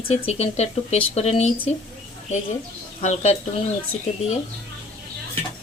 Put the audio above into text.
চিকেনটা একটু পেস্ট করে নিয়েছি, এই যে হালকা একটুখানি মিক্সিতে দিয়ে।